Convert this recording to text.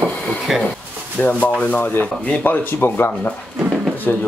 OK。 Dej npau li no ces yeej paub tias 500 gram na.